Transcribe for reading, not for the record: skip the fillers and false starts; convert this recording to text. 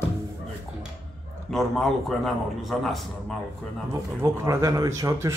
U neku normalu koja nama, za nas normalu koja nama. Vuk Mladenović je otišao.